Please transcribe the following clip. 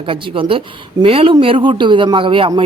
கட்சிக்கு வந்து மேலும் மெருகூட்டு விதமாகவே அமையும்.